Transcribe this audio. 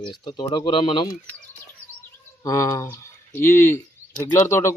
వేస్తా. తోటకూర మనం ఈ రెగ్యులర్ తోటకూర.